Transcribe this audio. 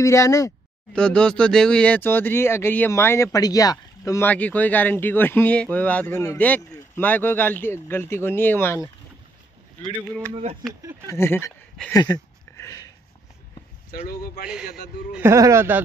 भी रहा ना। तो दोस्तों देखो ये चौधरी अगर ये मायने पड़ गया तो माँ की कोई गारंटी को नहीं है, कोई बात को नहीं। देख माँ कोई गलती को नहीं है मान। वीडियो पूरा। चलो को पानी ज्यादा दूर। और।